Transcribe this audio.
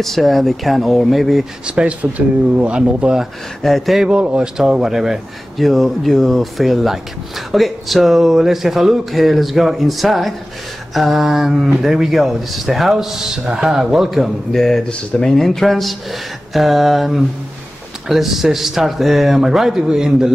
They can, or maybe space for to another table or store, whatever you feel like. Okay, so let's have a look. Let's go inside, and there we go. This is the house. Aha, welcome. This is the main entrance. Let's start on my right in the